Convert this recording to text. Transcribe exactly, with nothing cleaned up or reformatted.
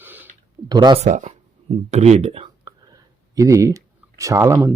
దురాశ, గ్రీడ్. ఇది చాలామంది.